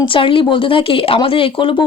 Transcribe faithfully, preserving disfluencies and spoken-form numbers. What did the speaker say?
Charlie বলতে থাকে, আমাদের একলব্য।